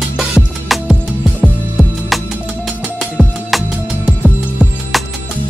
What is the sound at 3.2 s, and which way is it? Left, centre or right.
Music, centre.